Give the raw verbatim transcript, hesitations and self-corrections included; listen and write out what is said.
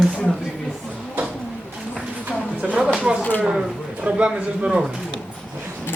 Це правда, що у вас е, проблеми зі здоров'ям?